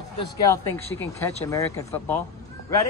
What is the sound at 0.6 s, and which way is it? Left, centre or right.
Speech, left.